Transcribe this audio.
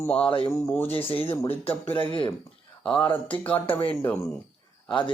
மாலையும் பூஜை செய்து முடித்த பிறகு ஆரத்தி காட்ட வேண்டும்.